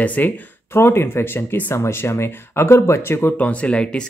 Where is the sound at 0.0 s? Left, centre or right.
Left.